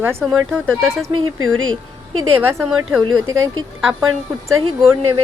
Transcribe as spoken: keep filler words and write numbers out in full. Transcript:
देवासमोर ठेवतो, तसंच मी ही प्युरी ही देवासमोर ठेवली होती, कारण की आपण कुठचंही गोड नैवेद्य.